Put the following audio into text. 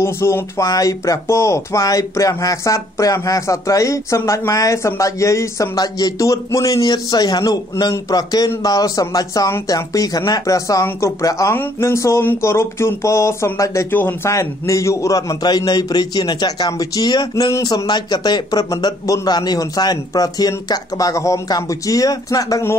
ងសួងថ្វាយព្រះពរថ្វាយព្រះមហាក្សត្រព្រះមហាក្សត្រីសម្ដេចម៉ែសម្ដេចយាយសម្ដេចយាយទួតមុនីនាថសីហនុនិងប្រគេនដល់សម្ដេចសង្ឃទាំងពីរគណៈព្រះសង្ឃគ្រប់ព្រះអង្គនិងសូមគោរពជូនពរសម្ដេចតេជោហ៊ុនសែននាយករដ្ឋមន្ត្រីនៃព្រះរាជាណាចក្រកម្ពុជានិងសម្ដេចគតិព្រឹទ្ធបណ្ឌិតប៊ុនរ៉ានីហ៊ុនសែនប្រធានកាកបាទក្រហមកម្ពុជាថ្នាក់ដឹកនាំ។